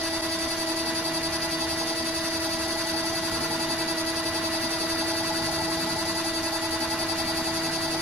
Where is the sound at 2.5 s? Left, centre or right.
Centre.